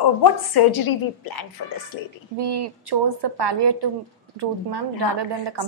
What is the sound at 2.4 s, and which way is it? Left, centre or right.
A woman's voice, right.